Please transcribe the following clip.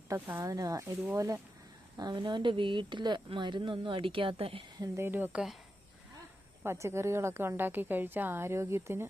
സാധനമാണ്. ഇതുപോലെ അവനവന്റെ വീട്ടിൽ മരുന്നൊന്നും അടിക്കാത്ത എന്തെങ്കിലുമൊക്കെ പച്ചക്കറികളൊക്കെ ഉണ്ടാക്കി കഴിച്ചാൽ ആരോഗ്യത്തിന്.